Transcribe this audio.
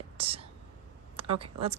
Okay, let's